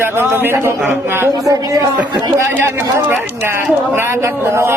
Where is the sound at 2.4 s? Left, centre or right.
Right.